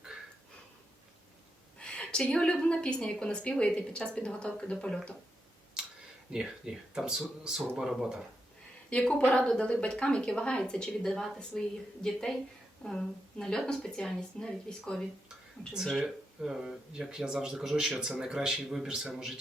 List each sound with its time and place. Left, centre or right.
1.8 s a sound: centre
2.5 s a woman's voice: left
6.3 s speech: centre
8.9 s a woman's voice: left
16.4 s speech: centre